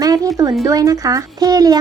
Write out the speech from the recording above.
ม่พี่ตุ่นด้วยนะคะ ที่เลี้ยง